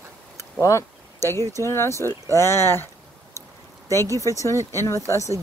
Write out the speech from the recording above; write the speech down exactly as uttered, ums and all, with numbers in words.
Well, thank you for tuning us. Uh, thank you for tuning in with us again.